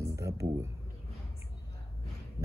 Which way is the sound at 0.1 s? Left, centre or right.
Centre.